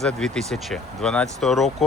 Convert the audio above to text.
2012 року.